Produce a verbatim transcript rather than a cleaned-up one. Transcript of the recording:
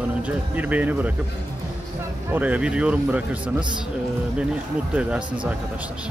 Önce bir beğeni bırakıp oraya bir yorum bırakırsanız e, beni mutlu edersiniz arkadaşlar.